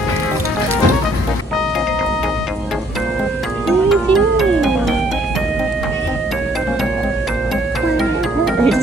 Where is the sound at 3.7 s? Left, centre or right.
Centre.